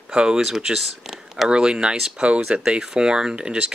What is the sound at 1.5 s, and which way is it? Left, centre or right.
Speech, right.